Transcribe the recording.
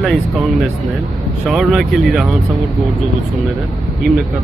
Ինձ կանգնեցնել, շարունակել իր հանցավոր գործողությունները իմ նկատմամբ։